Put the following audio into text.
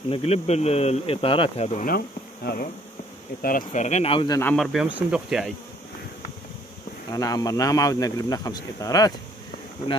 نقلب الاطارات هذونا، هذو إطارات فارغين، نعاود نعمر بهم الصندوق تاعي. أنا عمرناهم، عاودنا قلبنا 5 إطارات.